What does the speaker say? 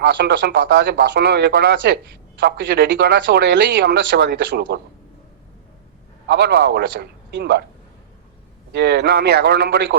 আসন টাসন পাতা আছে, বাসনও ইয়ে করা আছে, সবকিছু রেডি করা আছে, ওরা এলেই আমরা সেবা দিতে শুরু করবো। আবার বাবা বলেছেন তিনবার যে না, আমি 11 নম্বরেই।